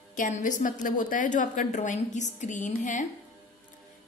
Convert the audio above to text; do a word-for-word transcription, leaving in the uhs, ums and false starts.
Canvas मतलब होता है जो आपका ड्राइंग की स्क्रीन है।